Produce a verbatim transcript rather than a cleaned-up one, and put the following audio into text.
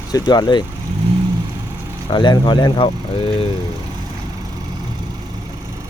สุดยอดเลย อ่าแล่นเขาแล่นเขาเออ